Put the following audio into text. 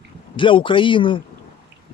Для України.